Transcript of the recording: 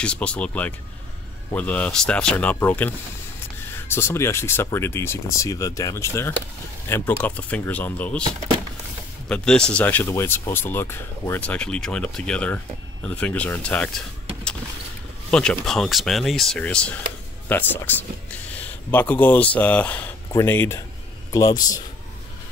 Supposed to look like, where the staffs are not broken. So somebody actually separated these. You can see the damage there and broke off the fingers on those. But this is actually the way it's supposed to look, where it's actually joined up together and the fingers are intact. Bunch of punks, man. Are you serious? That sucks. Bakugo's grenade gloves.